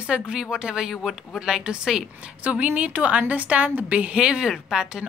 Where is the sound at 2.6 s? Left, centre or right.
Right.